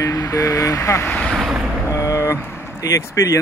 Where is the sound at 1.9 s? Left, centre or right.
Left.